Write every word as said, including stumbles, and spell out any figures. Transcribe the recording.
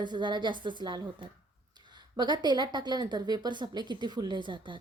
जरा जास्तच लाल होतात. बघा, तेलात टाकल्यानंतर वेपर्स आपले किती फुलले जातात.